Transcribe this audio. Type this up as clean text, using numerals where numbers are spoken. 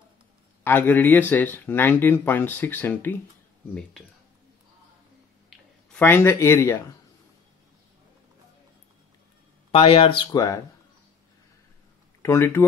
Arc radius is 19.6 centimeter. Find the area pi r square 22.